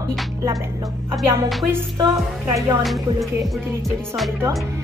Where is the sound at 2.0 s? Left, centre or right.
Right.